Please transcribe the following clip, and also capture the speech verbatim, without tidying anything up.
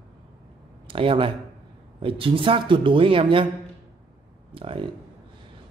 Anh em này. Đấy, chính xác tuyệt đối anh em nhé. Đấy.